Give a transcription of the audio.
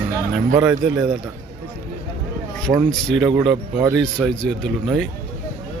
Number అయితే లేదట. Funds ఈడ కూడా భారీ సైజు ఎద్దులు ఉన్నాయి.